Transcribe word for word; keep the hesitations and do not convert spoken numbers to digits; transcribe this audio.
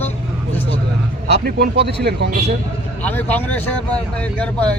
আপনি কোন পদে ছিলেন কংগ্রেসের? আমি কংগ্রেসের।